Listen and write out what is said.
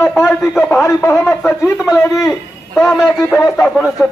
Party को भारी बहुमत से जीत मिलेगी तो हम ऐसी व्यवस्था सुनिश्चित।